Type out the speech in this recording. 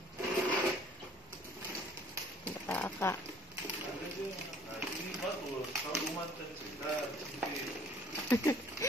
Bata ka.